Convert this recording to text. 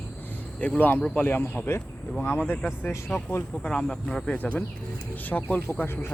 এগুলো আম্রপালি আম হবে এবং আমাদের কাছে সকল প্রকার আম আপনারা পেয়ে যাবেন, সকল প্রকার।